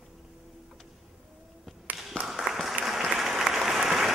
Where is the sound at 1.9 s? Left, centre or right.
Right.